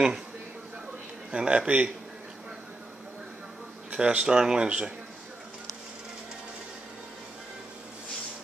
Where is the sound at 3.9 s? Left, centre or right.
Right.